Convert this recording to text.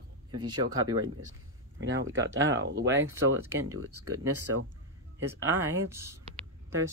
If you show copyright music. Right now we got that out of the way, so let's get into its goodness. So his eyes, they're